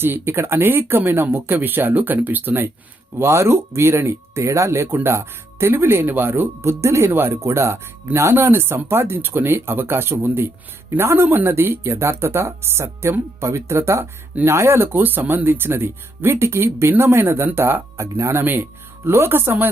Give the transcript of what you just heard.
ఇక్కడ అనేకమైన ముఖ్య విషయాలు కనిపిస్తున్నాయి. వారు వీరని తేడా లేకుండా తెలివి లేని వారు, బుద్ధి లేని వారు కూడా జ్ఞానాన్ని సంపాదించుకునే అవకాశం ఉంది. జ్ఞానం అన్నది యథార్థత, సత్యం, పవిత్రత, న్యాయాలకు సంబంధించినది. వీటికి భిన్నమైనదంతా అజ్ఞానమే. లోక.